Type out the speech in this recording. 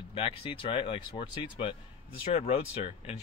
Back seats, right? Like sports seats, but it's a straight up roadster, and